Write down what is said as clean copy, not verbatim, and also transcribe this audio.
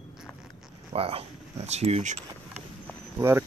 Wow, that's huge. A lot of